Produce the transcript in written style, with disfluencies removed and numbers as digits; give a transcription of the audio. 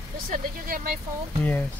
Listen, did you get my phone? Yes.